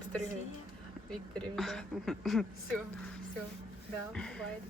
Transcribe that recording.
Вікторівні. Вікторівні, да. Все, все. Да, буває.